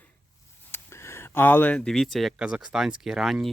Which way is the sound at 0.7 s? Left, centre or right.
Left.